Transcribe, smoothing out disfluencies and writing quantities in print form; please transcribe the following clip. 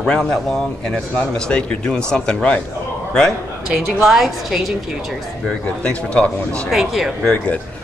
Around that long, and it's not a mistake, you're doing something right, right? Changing lives, changing futures. Very good. Thanks for talking with us, Sharon. Thank you. Very good.